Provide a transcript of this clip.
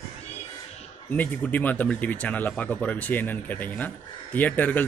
இன்னைக்கு குட்டிமா தமிழ் டிவி சேனலில் பார்க்க போகிற விஷயம் என்னன்னு கேட்டிங்கன்னா, தியேட்டர்கள்.